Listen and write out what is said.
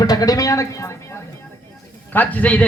கடுமையான காட்சி செய்த.